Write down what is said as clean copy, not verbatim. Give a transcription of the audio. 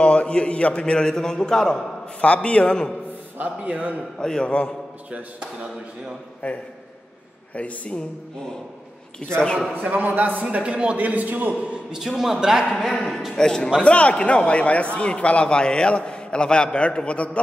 Ó, e a primeira letra é o nome do cara, ó. Fabiano. Fabiano. Aí, ó. Se tivesse tirado o G, ó. É. Aí sim. O que você achou? Você vai mandar assim, daquele modelo, estilo Mandrake mesmo? Tipo, é, estilo Mandrake, não, vai assim, a gente vai lavar ela, ela vai aberta, eu vou dar toda